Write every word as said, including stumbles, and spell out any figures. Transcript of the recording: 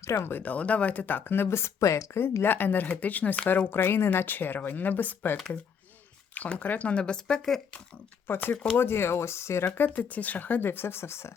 Прям видало. Давайте так. Небезпеки для енергетичної сфери України на червень. Небезпеки. Конкретно небезпеки по цій колоді ось ці ракети, ці шахеди, все-все-все.